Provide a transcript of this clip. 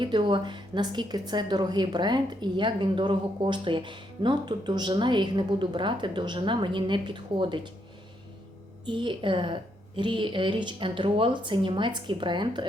Відео, наскільки це дорогий бренд і як він дорого коштує. Ну, тут довжина, я їх не буду брати, довжина мені не підходить. І Rich and Roll – це німецький бренд.